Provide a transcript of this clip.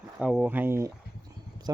เอาให้